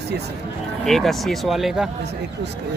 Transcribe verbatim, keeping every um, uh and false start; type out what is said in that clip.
एक अस्सी इस वाले का। एक।